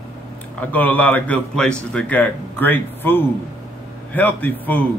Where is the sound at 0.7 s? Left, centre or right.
Centre.